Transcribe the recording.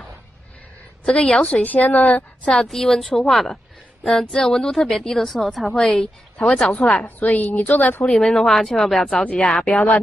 这个洋水仙呢是要低温春化的，只有温度特别低的时候才会长出来，所以你种在土里面的话，千万不要着急啊，不要乱。